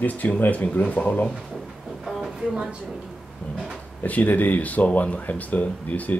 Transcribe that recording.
This tumor has been growing for how long? A few months already. Actually, that day you saw one hamster. Do you see?